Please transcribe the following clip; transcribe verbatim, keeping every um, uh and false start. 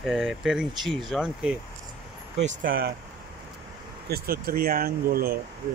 Eh, per inciso, anche questa, questo triangolo.